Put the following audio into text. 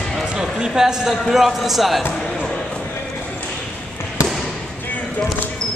Let's go. Three passes, then clear off to the side. Dude, don't you.